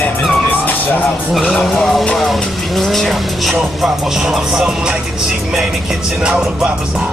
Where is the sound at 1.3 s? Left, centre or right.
Centre.